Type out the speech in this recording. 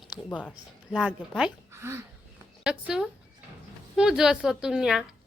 બસ લાગે ભાઈ. લક્ષુ, હું જોશો તું ન્યા?